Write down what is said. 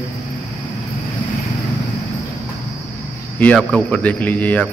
ये आपका ऊपर देख लीजिए, ये।